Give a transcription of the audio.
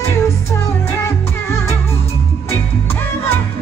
You so right now. Never.